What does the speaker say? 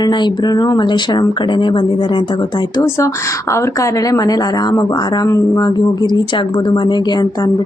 ಅಣ್ಣ ಇಬ್ಬರೂ ಮಲ್ಲೇಶ್ವರಂ ಕಡೆನೇ ಬಂದಿದ್ದಾರೆ ಅಂತ ಗೊತ್ತಾಯಿತು. ಸೊ ಅವ್ರ ಕಾರಲ್ಲೇ ಮನೇಲಿ ಆರಾಮಾಗಿ ಆರಾಮಾಗಿ ಹೋಗಿ ರೀಚ್ ಆಗ್ಬೋದು ಮನೆಗೆ ಅಂತ ಅಂದ್ಬಿಟ್ಟು.